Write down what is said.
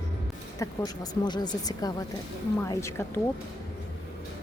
Також вас може зацікавити маєчка топ.